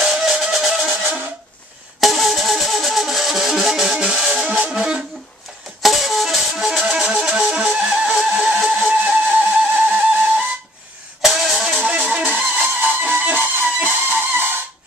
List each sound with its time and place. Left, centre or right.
0.0 s music: centre
0.8 s music: right
2.0 s music: centre
5.8 s music: centre
6.8 s music: centre
8.6 s steam whistle: right
11.2 s vehicle: centre
11.8 s music: right
12.2 s music: right